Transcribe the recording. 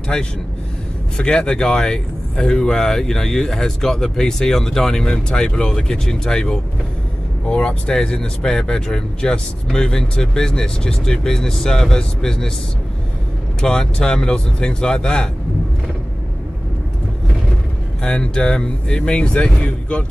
Forget the guy who has got the PC on the dining room table or the kitchen table or upstairs in the spare bedroom. Just move into business, just do business servers, business client terminals and things like that. And it means that you've got